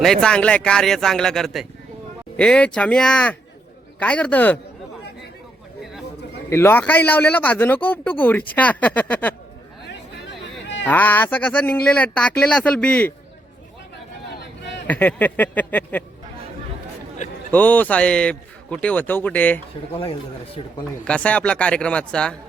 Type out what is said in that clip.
नाही, चांगलं आहे, कार्य चांगलं करतंय. ए छमिया, काय करत? लोकाई लावलेला बाजू नको उपटू गोरीच्या. हा, असं कसं निघलेलं, टाकलेलं असेल बी. हो साहेब, कुठे होतो कुठे? सिडकोला गेलो जरा, सिडकोला गेलो. कसा आहे आपला कार्यक्रम आजचा?